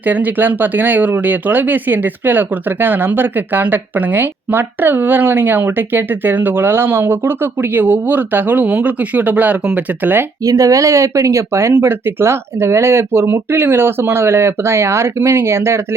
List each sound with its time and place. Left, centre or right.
0.0 s speech: right
10.4 s speech: right